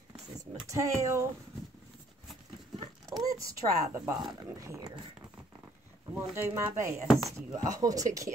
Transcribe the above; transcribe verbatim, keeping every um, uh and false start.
This is my tail. Let's try the bottom here. I'm gonna do my best, you all, to get.